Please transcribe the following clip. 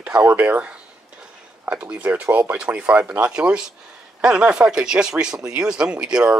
PowerBear. I believe they're 12 by 25 binoculars. And as a matter of fact, I just recently used them. We did our